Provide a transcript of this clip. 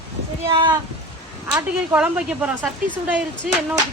சரியா? ஆட்டுக்கறி குழம்பு வைக்க போகிறோம். சட்டி சூடாயிருச்சு, எண்ணெய் ஊற்றி.